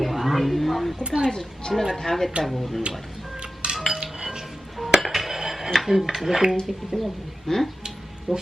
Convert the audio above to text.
쿠팡에서 지네가 다 하겠다고 그러는 거야. 어쩐지 죽어지는 새끼들. 응?